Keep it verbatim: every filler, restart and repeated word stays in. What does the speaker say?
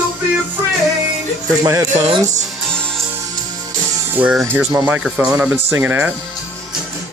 Here's my headphones. Where here's my microphone I've been singing at.